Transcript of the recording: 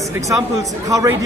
Examples, car radio.